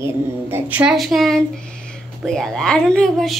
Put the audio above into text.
In the trash can. But yeah, I don't know if I